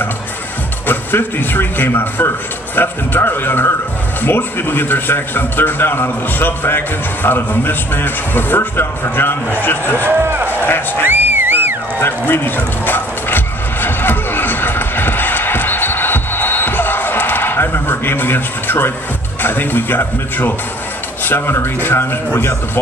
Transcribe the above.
But 53 came out first. That's entirely unheard of. Most people get their sacks on third down out of a sub package, out of a mismatch. But first down for John was just as pass happy as third down. That really says a lot. I remember a game against Detroit. I think we got Mitchell 7 or 8 times, but we got the ball.